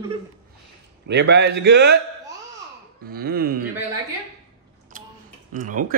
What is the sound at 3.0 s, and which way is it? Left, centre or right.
Speech, right.